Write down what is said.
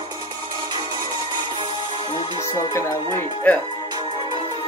We'll be smoking that weed. Yeah.